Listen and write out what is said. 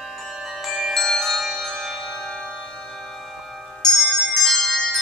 (no speech)